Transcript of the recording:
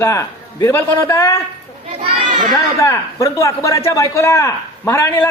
बिरबल कोण होता? प्रधान होता. परंतु अकबराच्या बायकोला, महाराणीला.